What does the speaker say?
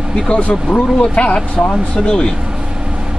Because of brutal attacks on civilians.